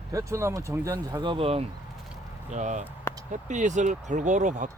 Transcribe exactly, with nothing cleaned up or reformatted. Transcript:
대추나무 정전 작업은 자, 햇빛을 골고루 받,